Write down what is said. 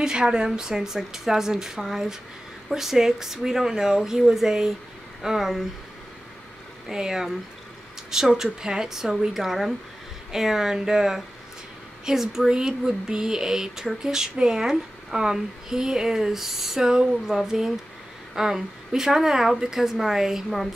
We've had him since like 2005 or 6. We don't know. He was a shelter pet, so we got him. And his breed would be a Turkish Van. He is so loving. We found that out because my mom